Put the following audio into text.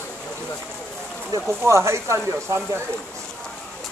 で、ここは拝観料300円です。